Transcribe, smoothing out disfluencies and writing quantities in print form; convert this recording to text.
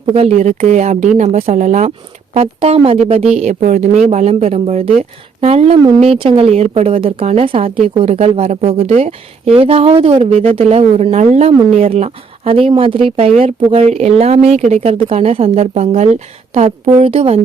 இருக்கு அப்படின்னு நம்ம சொல்லலாம். 10ஆம் அதிபதி எப்பொழுதுமே பலம் பெறும் பொழுது நல்ல முன்னேற்றங்கள் ஏற்படுவதற்கான சாத்தியக்கூறுகள் வரப்போகுது. ஏதாவது ஒரு விதத்துல ஒரு நல்லா முன்னேறலாம். அதே மாதிரி பெயர் புகழ் எல்லாமே கிடைக்கிறதுக்கான சந்தர்ப்பங்கள் தற்பொழுது.